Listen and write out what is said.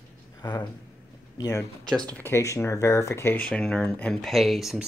You know, justification or verification and pay some